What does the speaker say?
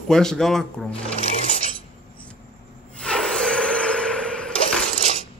Quest Galakrond.